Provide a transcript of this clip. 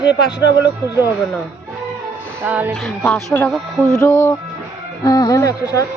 যে 500 টাকা বলে খুচরো হবে না। তাহলে 500 টাকা খুচরো। হ্যাঁ। 160।